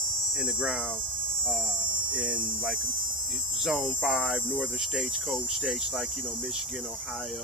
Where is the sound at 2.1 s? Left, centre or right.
Right.